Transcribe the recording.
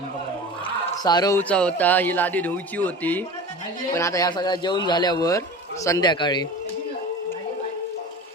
सारवचा होता, ही लादी धुवची होती, पण आता ह्या सगळ्या जेवण झाल्यावर संध्याकाळी.